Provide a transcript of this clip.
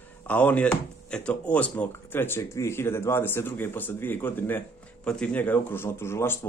A on je, eto, 8.3.2022. posle 2 godine, protiv njega je okružno tužilaštvo.